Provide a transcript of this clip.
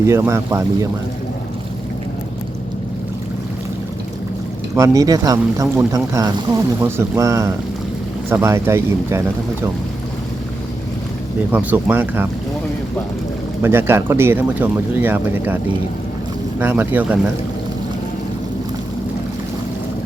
เยอะมากปลามีเยอะมาก วันนี้ได้ทำทั้งบุญทั้งทานก็มีความรู้สึกว่า สบายใจอิ่มใจนะท่านผู้ชม มีความสุขมากครับ บรรยากาศก็ดีท่านผู้ชมอยุธยาบรรยากาศดี น่ามาเที่ยวกันนะ